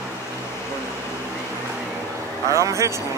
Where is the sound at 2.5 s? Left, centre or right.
Right.